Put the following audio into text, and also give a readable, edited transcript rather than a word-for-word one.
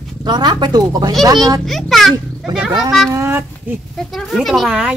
Telur apa itu? Kok banyak banget? Entah. Ih, banyak banget. Ih, ini telur.